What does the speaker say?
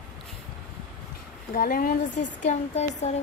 গালের মধ্যে সিস্টেম তো।